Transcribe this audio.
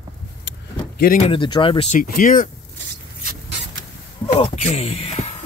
Getting into the driver's seat here. Okay.